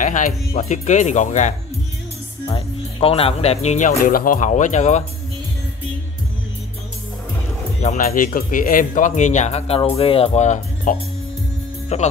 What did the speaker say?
Hay và thiết kế thì gọn gàng. Đấy. Con nào cũng đẹp như nhau, đều là hoa hậu hết nha các bác. Dòng này thì cực kỳ êm, các bác nghe nhạc hát karaoke là gọi là rất là.